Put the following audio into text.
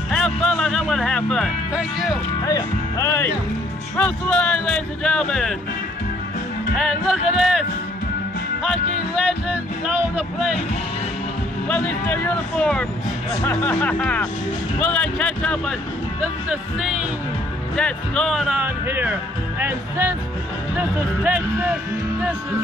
Have fun like I'm going to have fun. Thank you. Hey, all right. Bruce the Lion, ladies and gentlemen. And look at this. Hockey legends all over the place. Well, at least their uniforms. We're going to catch up, but this is the scene that's going on here. And since this is Texas, this is